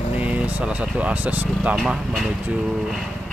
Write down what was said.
Ini salah satu akses utama menuju